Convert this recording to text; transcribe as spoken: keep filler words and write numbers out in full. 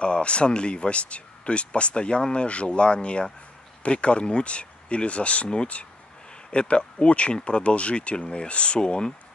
Сонливость, то есть постоянное желание прикорнуть или заснуть. Это очень продолжительный сон.